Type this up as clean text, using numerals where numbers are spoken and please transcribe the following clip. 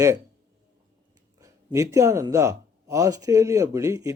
Nithyananda Australia ಬಳಿ.